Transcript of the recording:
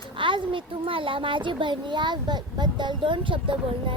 आज मी तुम्हाला माझी बहीण याबद्दल दोन शब्द बोलणार.